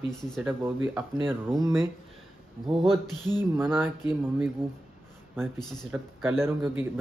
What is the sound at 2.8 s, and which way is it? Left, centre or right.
Music, centre.